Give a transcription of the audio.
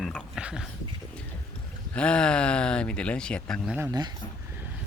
เฮ้ยมีแต่เรื่องเสียตังค์นะเรานะ